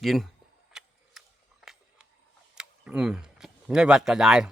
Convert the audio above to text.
กิน ในวัดก็ได้